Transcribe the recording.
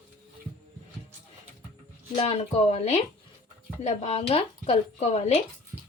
ఇలా అనుకోవాలి. ఇలా బాగా కలుపుకోవాలి.